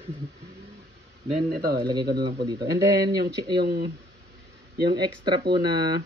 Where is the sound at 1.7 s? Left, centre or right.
Centre.